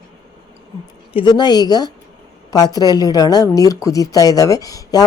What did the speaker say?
ಇದನ್ನು ಈಗ ಪಾತ್ರೆಯಲ್ಲಿ ಇಡೋಣ. ನೀರು ಕುದೀತಾ ಇದ್ದಾವೆ. ಯಾವ.